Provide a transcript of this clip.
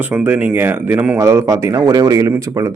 வந்து நீங்கள் தினமும் அதாவது பார்த்தீங்கன்னா ஒரே ஒரு எலுமிச்சை பழத்தை.